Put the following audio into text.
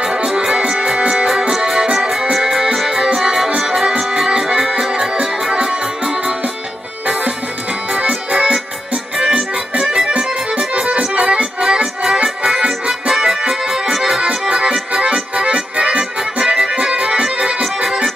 (no speech)